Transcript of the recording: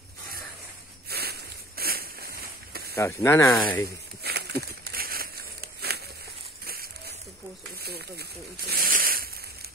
Tapos nanay. Ito puso ito, ito, ito.